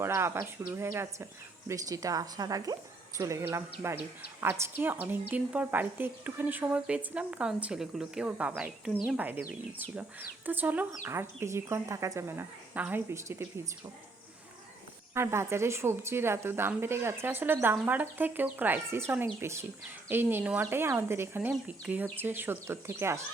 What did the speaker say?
পড়া আবার শুরু হয়ে গেছে। বৃষ্টিটা আসার আগে চলে গেলাম বাড়ি। আজকে অনেক দিন পর বাড়িতে একটুখানি সময় পেয়েছিলাম, কারণ ছেলেগুলোকে ওর বাবা একটু নিয়ে বাইরে বেরিয়েছিল। তো চলো, আর বেশিক্ষণ থাকা যাবে না, না হয় বৃষ্টিতে ভিজবো। আর বাজারে সবজির এত দাম বেড়ে গেছে, আসলে দাম বাড়ার থেকেও ক্রাইসিস অনেক বেশি। এই নেনুয়াটাই আমাদের এখানে বিক্রি হচ্ছে 70 থেকে 80।